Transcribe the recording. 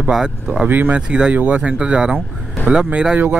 बाद। तो अभी मैं सीधा योगा सेंटर जा रहा हूँ। मतलब मेरा योगा।